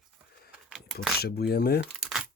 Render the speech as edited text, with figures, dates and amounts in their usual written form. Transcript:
I potrzebujemy.